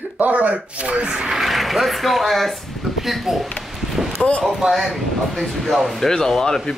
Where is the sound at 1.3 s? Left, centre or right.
Centre.